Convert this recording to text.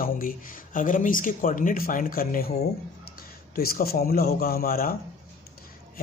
होंगी। अगर हमें इसके कोऑर्डिनेट फाइंड करने हो तो इसका फॉर्मूला होगा हमारा।